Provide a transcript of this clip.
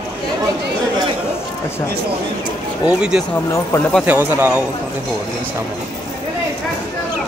اچھا، اوہ وی جے سامنے، اوہ پرلے پاسے آؤ ذرا، اوہ پاسے ہور نیں سامنے۔